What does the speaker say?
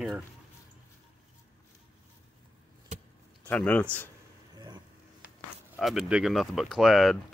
Here. 10 minutes. Yeah. I've been digging nothing but clad,